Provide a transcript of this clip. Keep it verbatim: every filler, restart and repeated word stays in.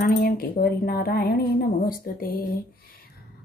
के गौरी नारायणी नमोस्तुते।